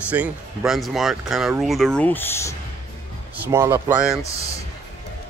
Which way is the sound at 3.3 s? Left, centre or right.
Centre.